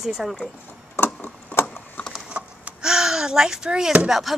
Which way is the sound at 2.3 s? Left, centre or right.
Right.